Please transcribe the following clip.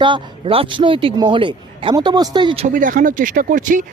রাজনৈতিক মহলে। এমত অবস্থায় যে ছবি দেখানোর চেষ্টা করছি।